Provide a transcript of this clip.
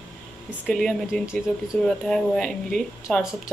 इसके लिए हमें जिन चीज़ों की ज़रूरत है वो है इमली 450।